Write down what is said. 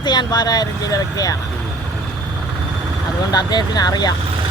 ഞാൻ പാരായണം ചെയ്ത വ്യക്തിയാണ്. അതുകൊണ്ട് അദ്ദേഹത്തിന് അറിയാം.